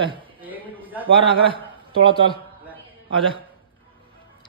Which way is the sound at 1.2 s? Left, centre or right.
Right.